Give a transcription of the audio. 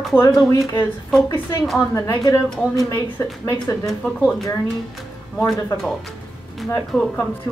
Quote of the week is, focusing on the negative only makes a difficult journey more difficult. That quote comes to